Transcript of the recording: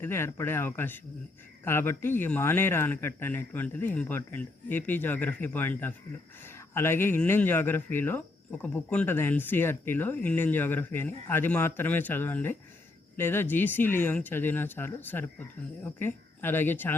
ఏర్పడే అవకాశం ఉంది. కాబట్టి ఈ మానేరు ఆనకట్ట అనేటువంటిది important AP geography point of వ్యూలో. అలాగే ఇండియన్ జాగ్రఫీలో ఒక బుక్ ఉంటుంది ఎన్సీఈఆర్టీలో ఇండియన్ జాగ్రఫీ అని, అది మాత్రమే చదవండి. లేదా జీసీ లియోంగ్ చదివినా చాలు, సరిపోతుంది. ఓకే, అలాగే.